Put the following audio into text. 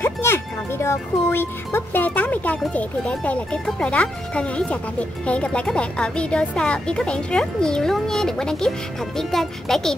Thích nha. Còn video khui búp bê 80k của chị thì đến đây là kết thúc rồi đó. Thân ái chào tạm biệt, hẹn gặp lại các bạn ở video sau. Yêu các bạn rất nhiều luôn nha. Đừng quên đăng ký thành viên kênh để kỳ.